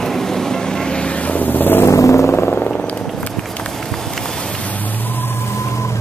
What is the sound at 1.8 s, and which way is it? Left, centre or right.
Vehicle, left.